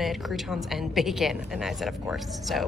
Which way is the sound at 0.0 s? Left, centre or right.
Centre.